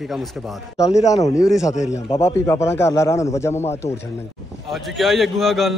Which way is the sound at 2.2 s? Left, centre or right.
Centre.